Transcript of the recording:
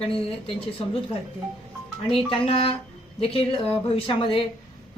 ठिकाणी त्यांची समजूत घालते आणि त्यांना देखील भविष्यामध्ये.